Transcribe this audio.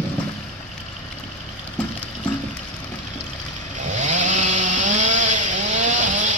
(no speech)